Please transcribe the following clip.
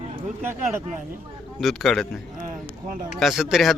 दूध काय काढत नाही आम्ही. दूध काढत नाही. हा, खोंडा. कसं तरी हा.